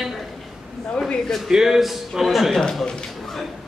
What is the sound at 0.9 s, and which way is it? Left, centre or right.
Speech, centre.